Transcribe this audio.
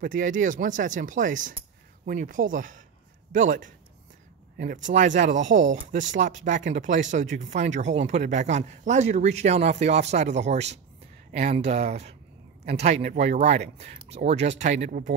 But the idea is once that's in place, when you pull the billet and it slides out of the hole, this slops back into place so that you can find your hole and put it back on. Allows you to reach down off the offside of the horse and tighten it while you're riding, or just tighten it.